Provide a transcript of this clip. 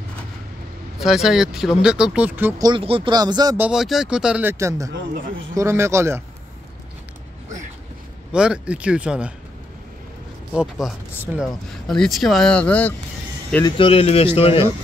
87 kilo. Bunday qilib qo'lni qo'yib turamiz, a, bobo aka ko'tarilayotganda. Ko'rinmay qolyapti. 1 2 3 ana. Hoppa, bismillah. Mana hech kim oyog'i 54 55 ta o'ynayapti.